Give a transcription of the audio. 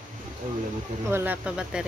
Ay, wala battery. Wala pa battery.